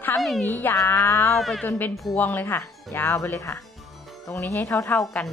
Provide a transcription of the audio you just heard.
ทำอย่างนี้ยาวไปจนเป็นพวงเลยค่ะยาวไปเลยค่ะ ตรงนี้ให้เท่าๆกัน